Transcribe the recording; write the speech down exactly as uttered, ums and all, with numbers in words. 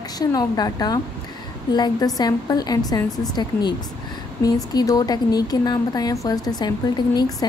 Of data like the sample and census techniques. Means की दो technique के नाम बताए हैं। फर्स्ट है सैम्पल टेक्निक।